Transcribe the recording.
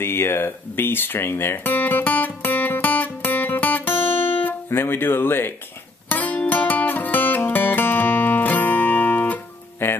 The B string there. And then we do a lick. And